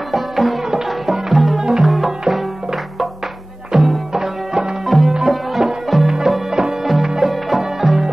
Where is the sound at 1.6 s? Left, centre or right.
Centre.